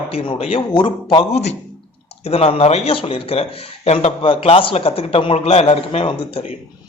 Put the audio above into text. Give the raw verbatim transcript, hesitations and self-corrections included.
நாட்டினுடைய ஒரு பகுதி. இதை நான் நிறைய சொல்லியிருக்கிறேன். என்கிட்ட இப்போ கிளாஸில் கற்றுக்கிட்டவங்களுக்குலாம் எல்லாருக்குமே வந்து தெரியும்.